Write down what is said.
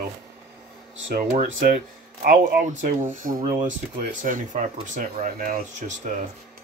So we're at I would say we're realistically at 75% right now. It's just